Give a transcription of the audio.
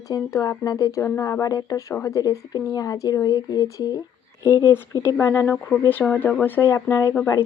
তো আপনাদের জন্য আবার একটা সহজ রেসিপি নিয়ে হাজির হয়ে গিয়েছি। এই রেসিপিটি বানানো খুবই সহজ, অবশ্যই আপনারা একবার বাড়িতে।